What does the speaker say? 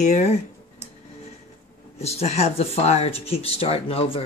Here is to have the fire to keep starting over.